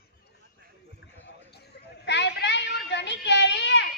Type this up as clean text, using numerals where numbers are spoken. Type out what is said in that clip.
ಸಾಹೇಬ್ರ, ಇವ್ರ ಧ್ವನಿ ಕೇಳಿ.